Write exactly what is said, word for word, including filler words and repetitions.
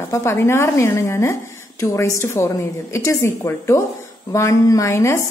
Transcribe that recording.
അപ്പൊ പതിനാറിനെയാണ് ഞാൻ to raise to four എന്ന് എഴുതിയത്. It is equal to one minus.